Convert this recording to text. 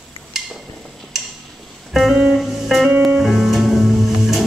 (no speech)